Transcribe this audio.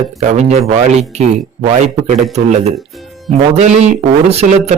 கவிஞர் வாலிக்கு வாய்ப்பு கிடைத்துள்ளது. முதலில் ஒரு சில.